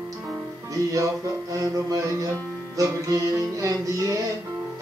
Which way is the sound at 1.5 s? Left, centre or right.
Right.